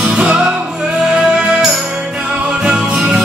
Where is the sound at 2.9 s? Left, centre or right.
Centre.